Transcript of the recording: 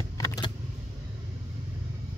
(no speech)